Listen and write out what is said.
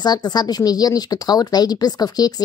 Gesagt, das habe ich mir hier nicht getraut, weil die Biscoff-Kekse